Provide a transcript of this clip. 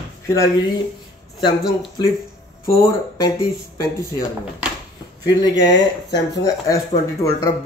फिर आ गई जी Samsung flip 4 35,000 में। फिर लेके आए Samsung S22 ultra.